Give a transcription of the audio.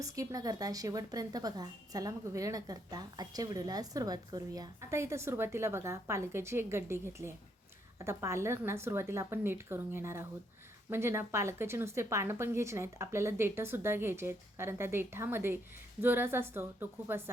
Skip न करता शेवटपर्यंत बघा. चला मग वेळ न करता आजच्या व्हिडिओला सुरुवात करूया. आता इथं सुरुवातीला बघा पालकाची एक गड्डी घेतली आहे. आता पालक ना सुरुवातीला आपण नीट करून घेणार आहोत. म्हणजे ना पालकाचे नुसते पानं पण घ्यायचे नाहीत, आपल्याला देठंसुद्धा घ्यायचे आहेत, कारण त्या देठामध्ये जो रस असतो तो खूप असा.